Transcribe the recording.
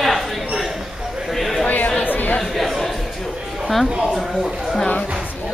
Were you able to see it? Huh? No.